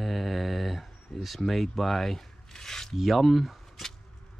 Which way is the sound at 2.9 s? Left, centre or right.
Centre.